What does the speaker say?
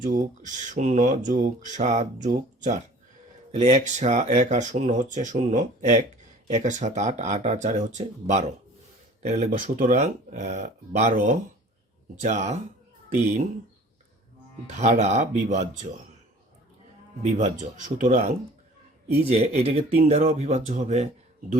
যোগ 0 যোগ 7 যোগ 4। তাহলে 1 1 আর 0 হচ্ছে 0, 1, 1 আর 7 8, 8 আর 4 হচ্ছে 12। তাহলে লিখবা সুতরাং 12 যা 3 ধারা বিভাজ্য। সুতরাং এই যে এটাকে 3 দ্বারাও বিভাজ্য হবে, 2।